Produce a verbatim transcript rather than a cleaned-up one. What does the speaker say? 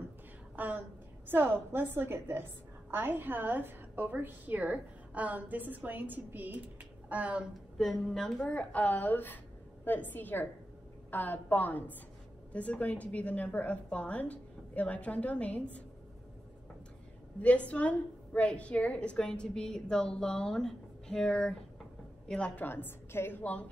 Um, so let's look at this. I have over here, um, this is going to be um, the number of, let's see here, uh, bonds. This is going to be the number of bond electron domains. This one right here is going to be the lone pair electrons, okay, lone